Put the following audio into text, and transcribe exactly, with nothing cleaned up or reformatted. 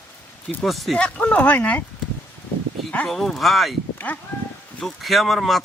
কি করছিস? এখনো হয় নাই। কি কব ভাই, হ্যাঁ? দুঃখে আমার মাথা।